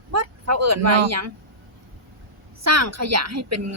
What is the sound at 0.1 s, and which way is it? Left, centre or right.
Speech, right.